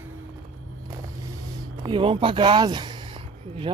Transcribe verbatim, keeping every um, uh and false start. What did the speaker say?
E vamos pra casa. Já.